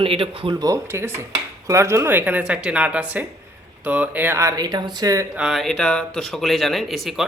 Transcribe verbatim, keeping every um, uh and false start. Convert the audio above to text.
এটা খুলবো, ঠিক আছে? খোলার জন্য এখানে চারটে নাট আছে। তো আর এটা হচ্ছে, এটা তো সকলেই জানেন, এসি কট।